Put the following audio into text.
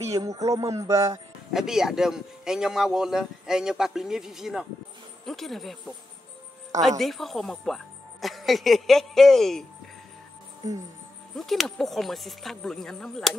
Ye ŋu xlɔmem be ebe yeaɖem enye mawɔ le enye kpakpli mie vivi na. Nke ne va kpɔ. Ede eƒe xɔme kpɔa? Nke ne kpɔ xɔme sista gblɔ nya nam la.